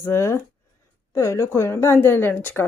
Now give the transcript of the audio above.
Böyle koyuyorum. Ben derilerini çıkarttım.